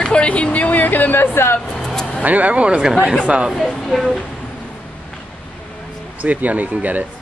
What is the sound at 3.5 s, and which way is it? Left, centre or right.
Speech, centre.